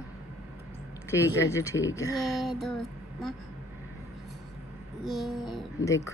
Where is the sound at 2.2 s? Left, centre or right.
Centre.